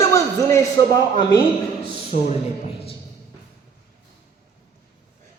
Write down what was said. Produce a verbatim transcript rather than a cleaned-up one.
जुने स्वभाव आम्ही सोडले पाहिजे.